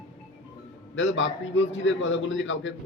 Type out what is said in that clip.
দাদা, বাবরি মসজিদের কথা বললেন যে কালকে।